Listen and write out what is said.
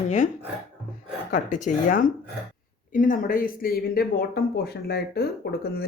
Cut ചെയ്യാം. ഇനി നമ്മുടെ ഈ സ്ലീവിന്റെ ബോട്ടം പോർഷനിലായിട്ട് കൊടുക്കുന്നതിന്.